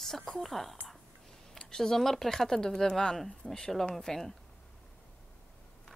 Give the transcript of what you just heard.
סקורה. שזה אומר פריחת הדובדבן, מי שלא מבין.